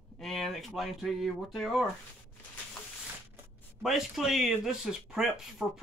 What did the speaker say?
and explain to you what they are. Basically, this is preps for